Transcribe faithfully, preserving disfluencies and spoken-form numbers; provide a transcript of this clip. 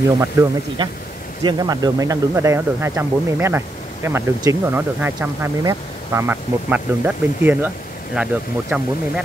Nhiều mặt đường anh chị nhá. Riêng cái mặt đường mình đang đứng ở đây nó được hai trăm bốn mươi mét này. Cái mặt đường chính của nó được hai trăm hai mươi mét và mặt một mặt đường đất bên kia nữa là được một trăm bốn mươi mét.